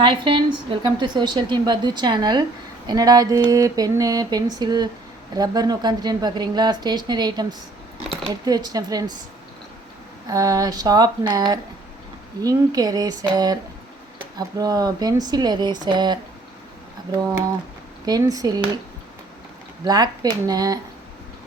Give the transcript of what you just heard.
Hi friends, welcome to social team Padhu channel. என்னடா இது pen, pencil, ரப்பர்னு உட்காந்துட்டேன்னு பார்க்குறீங்களா? Stationery items எடுத்து வச்சிட்டேன் friends. Sharpener, ink eraser, அப்புறம் பென்சில் எரேசர், அப்புறம் pencil, black pen.